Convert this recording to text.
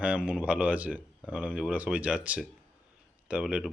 হ্যাঁ, মন ভালো আছে। আমি বললাম যে ওরা সবাই যাচ্ছে, তা বলে একটু।